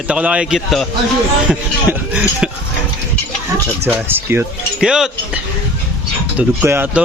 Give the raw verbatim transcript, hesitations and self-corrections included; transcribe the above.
Ito ko lang kay cute to. That's why it's cute. Cute! Tulog kaya to.